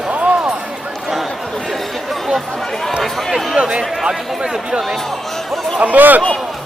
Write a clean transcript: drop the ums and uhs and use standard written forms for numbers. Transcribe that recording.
이렇게 뜯고 상대 밀어내. 마주 보면서 밀어내. 3분.